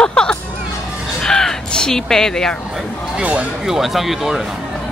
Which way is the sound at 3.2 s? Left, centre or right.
Right.